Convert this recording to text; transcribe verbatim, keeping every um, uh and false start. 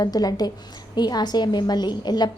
అంటే మీ ఆశయం మిమ్మల్ని ఎల్లప్పుడూ.